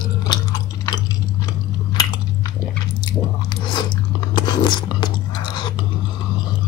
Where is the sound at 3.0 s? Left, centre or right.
Centre.